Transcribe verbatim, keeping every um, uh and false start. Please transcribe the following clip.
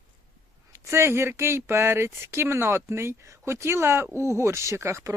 Це гіркий перець, кімнатний. Хотіла у горщиках.